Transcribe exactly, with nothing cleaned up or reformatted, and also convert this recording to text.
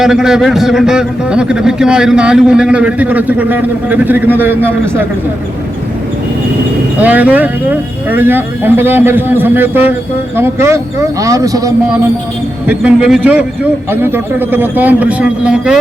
കാലങ്ങളെ അപേക്ഷിച്ചുകൊണ്ട് നമുക്ക് ലഭിക്കുമായിരുന്ന ആനുകൂല്യങ്ങളെ വെട്ടിക്കുറച്ചുകൊണ്ടാണ് നമുക്ക് ലഭിച്ചിരിക്കുന്നത് എന്ന് നാം മനസ്സിലാക്കേണ്ടത്. അതായത്, കഴിഞ്ഞ ഒമ്പതാം പരിഷ്കരണ സമയത്ത് നമുക്ക് ആറ് ശതമാനം ഫിറ്റ്മെന്റ് ലഭിച്ചു. അതിന് തൊട്ടടുത്ത പത്താം പരിഷ്കരണത്തിൽ നമുക്ക്.